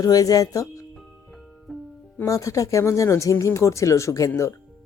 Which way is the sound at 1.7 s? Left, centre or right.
Centre.